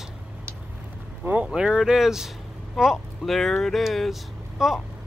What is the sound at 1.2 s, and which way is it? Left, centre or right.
Speech, right.